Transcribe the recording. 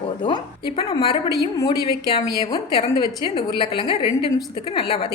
போதும். இப்போ நான் மறுபடியும் மூடி வைக்காமையேவும் திறந்து வச்சு அந்த உருளைக்கிழங்கை 2 நிமிஷத்துக்கு நல்லா வதக்கி.